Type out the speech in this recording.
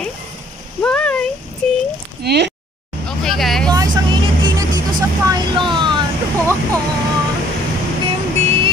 Bye! Okay, guys. Guys, ang init-init dito sa Thailand. Bimbi!